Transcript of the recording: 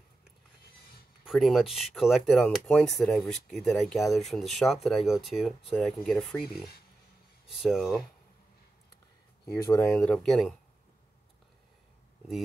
Pretty much collected on the points that I gathered from the shop that I go to so that I can get a freebie. So here's what I ended up getting.